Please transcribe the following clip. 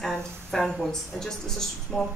And Fernholz. I just, it's a small.